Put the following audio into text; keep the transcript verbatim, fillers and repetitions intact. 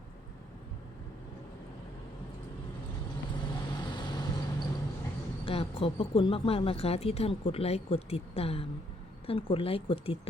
กราบขอบพระคุณมากๆนะคะ ที่ท่านกดไลค์กดติดตาม ท่านกดไลค์กดติดตาม